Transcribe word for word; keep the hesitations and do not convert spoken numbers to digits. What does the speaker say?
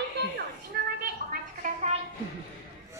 線の内側でお待ちください。